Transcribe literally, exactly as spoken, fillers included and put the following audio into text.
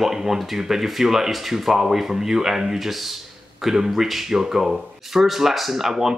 What you want to do, but you feel like it's too far away from you and you just couldn't reach your goal. First lesson I want